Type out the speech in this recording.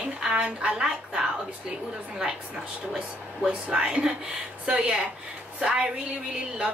And I like that, obviously. Who doesn't like snatched waistline? So yeah, so I really, really love